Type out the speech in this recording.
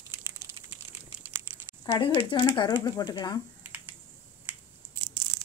கடுகு வெடித்தோடனே கருவேப்பிலை போட்டுக்கலாம்.